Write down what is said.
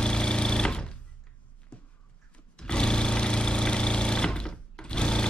(no speech)